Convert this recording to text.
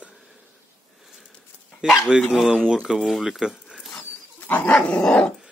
И выгнала Мурка Бублика.